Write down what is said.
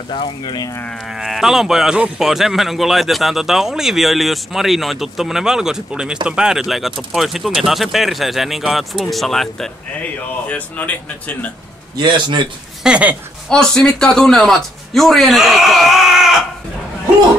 Tää on kyllä. Talonpojan suppo on semmonen, kun laitetaan oliiviöljys marinoitu tommonen valkosipuli, mistä on päädyt leikattu pois, niin tungetaan se perseeseen niin kauan, että flunssa lähtee. Ei oo. Jes, no niin, nyt sinne. Jes, nyt. Ossi, mitkä on tunnelmat? Juuri ennen keikkaa.